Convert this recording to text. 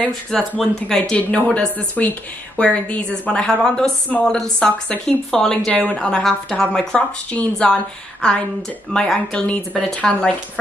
Because that's one thing I did notice this week wearing these is when I have on those small little socks, I keep falling down and I have to have my cropped jeans on and my ankle needs a bit of tan. Like, for